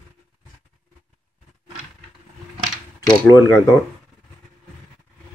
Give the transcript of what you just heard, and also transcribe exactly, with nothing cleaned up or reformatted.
Thuộc luôn càng tốt.